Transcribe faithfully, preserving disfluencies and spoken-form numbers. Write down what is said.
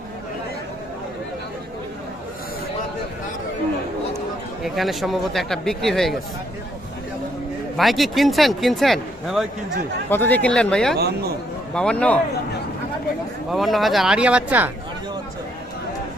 এখানে সম্ভবত একটা বিক্রি হয়ে গেছে। ভাই কি কিনছেন? কিনছেন? হ্যাঁ ভাই, কিনছি। কত দিয়ে কিনলেন ভাইয়া? বাহান্ন। বাবান্ন, বাবান্ন হাজার। আড়িয়া বাচ্চা।